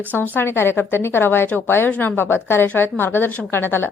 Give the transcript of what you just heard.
संस्था आणि कार्यकर्त्यांनी करावयाच्या उपाययोजनांबाबत कार्यशाळेत मार्गदर्शन करण्यात आलं.